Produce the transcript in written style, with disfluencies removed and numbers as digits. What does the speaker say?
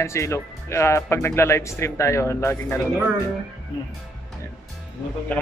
Si Luke. Pag nagla-livestream tayo, laging nanonood din. Tsaka